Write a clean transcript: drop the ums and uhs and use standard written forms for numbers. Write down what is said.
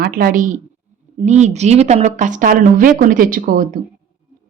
మాట్లాడి నీ జీవితంలో కష్టాలు నువ్వే కొని తెచ్చుకోవద్దు.